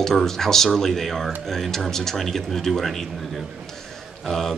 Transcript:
Or how surly they are in terms of trying to get them to do what I need them to do.